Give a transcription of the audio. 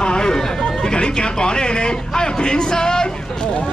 哎呦，伊共你行大礼呢，哎呦，平身。